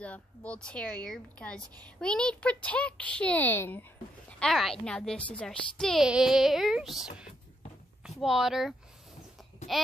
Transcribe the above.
The bull terrier because we need protection. Alright, now this is our stairs. Water.